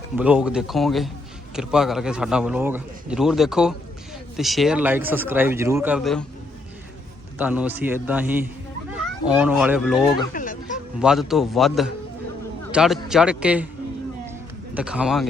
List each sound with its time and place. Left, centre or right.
0.2 s a man's voice: centre
7.3 s a man's voice: centre
10.3 s a sound: left
11.0 s a man's voice: centre
14.8 s a man's voice: centre